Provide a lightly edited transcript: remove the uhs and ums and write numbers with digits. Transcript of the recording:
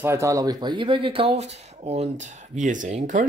Zwei Teile habe ich bei eBay gekauft und wie ihr sehen könnt,